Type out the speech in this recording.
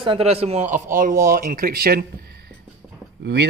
Antara semua of all war encryption.